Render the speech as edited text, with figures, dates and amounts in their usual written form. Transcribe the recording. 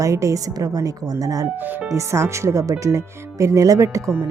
బయట యేసు ప్రభా నీకు వందనాలు. నీ సాక్షులుగా బిడ్డల్ని మీరు నిలబెట్టుకోమని.